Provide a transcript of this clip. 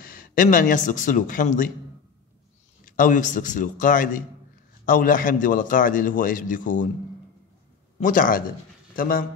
إما أن يسلك سلوك حمضي أو يسلك سلوك قاعدي، أو لا حمضي ولا قاعدي، اللي هو إيش بده يكون؟ متعادل. تمام.